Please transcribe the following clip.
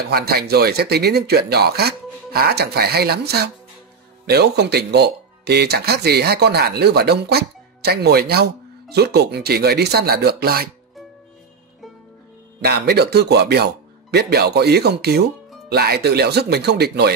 Hoàn thành rồi sẽ tính đến những chuyện nhỏ khác, há chẳng phải hay lắm sao? Nếu không tỉnh ngộ thì chẳng khác gì hai con Hàn Lư và Đông Quách tranh mồi nhau, rút cục chỉ người đi săn là được lời. Đàm mới được thư của Biểu, biết Biểu có ý không cứu, lại tự liệu sức mình không địch nổi.